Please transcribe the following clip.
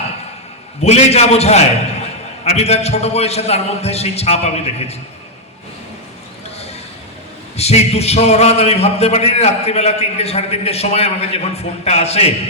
বলে যা বোঝায়, আমি তার ছোট বয়সে তার মধ্যে সেই ছাপ আমি দেখেছি। সেই দুঃসহ রাত আমি ভাবতে পারিনি। রাত্রিবেলা 3টে 3:30-র সময় আমাকে যখন ফোনটা আসে।